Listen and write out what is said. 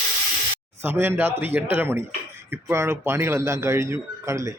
സമയം രാത്രി 8:30 മണി. ഇപ്പോഴാണ് പണികളെല്ലാം കഴിഞ്ഞു. കണ്ടില്ലേ?